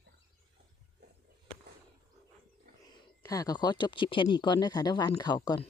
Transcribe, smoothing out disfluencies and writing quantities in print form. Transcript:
ค่ะ ก็ขอจบคลิปแค่นี้ก่อนเด้อค่ะ เดี๋ยวหว่านข้าวก่อน